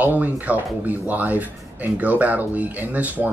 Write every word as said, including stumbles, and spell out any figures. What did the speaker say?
Halloween Cup will be live in Go Battle League in this format.